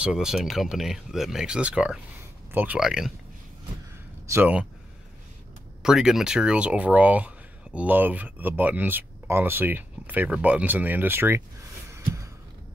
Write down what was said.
So the same company that makes this car, Volkswagen. So pretty good materials overall. Love the buttons. Honestly, favorite buttons in the industry.